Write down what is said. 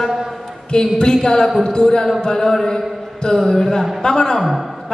Que implica la cultura, los valores, todo de verdad. ¡Vámonos!